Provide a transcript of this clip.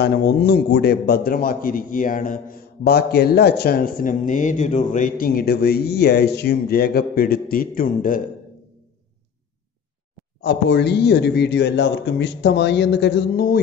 സ്ഥാനം ഒന്നും കൂടെ ഭദ്രമാക്കിയിരിക്കുകയാണ്. ബാക്കി എല്ലാ ചാനൽസിനും നേരിയൊരു റേറ്റിംഗ് ഇടിവ് ഈ ആഴ്ചയും രേഖപ്പെടുത്തിയിട്ടുണ്ട്. അപ്പോൾ ഈ ഒരു വീഡിയോ എല്ലാവർക്കും ഇഷ്ടമായി എന്ന് കരുതുന്നു.